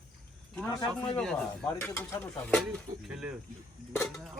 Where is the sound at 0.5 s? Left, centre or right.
Centre.